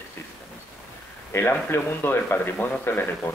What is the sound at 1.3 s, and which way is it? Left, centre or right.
Speech, left.